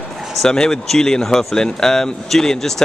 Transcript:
So I'm here with Julian Hoeferlin. Julian, just